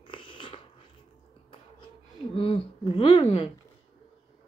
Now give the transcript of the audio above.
Жирный.